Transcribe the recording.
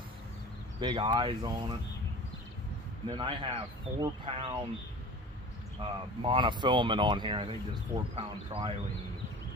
Big eyes on it. And then I have 4 pound monofilament on here. I think just 4 pound trilene.